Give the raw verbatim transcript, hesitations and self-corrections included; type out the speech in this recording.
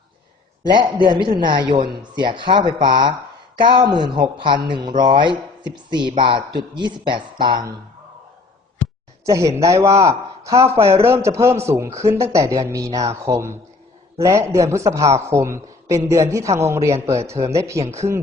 และเดือนมิถุนายนเสียค่าไฟฟ้า เก้าหมื่นหกพันหนึ่งร้อยสิบสี่บาทจุดยี่สิบแปด สตางค์ จะเห็นได้ว่าค่าไฟเริ่มจะเพิ่มสูงขึ้นตั้งแต่เดือนมีนาคม และเดือนพฤษภาคมเป็นเดือนที่ทางโรงเรียนเปิดเทอมได้เพียงครึ่ง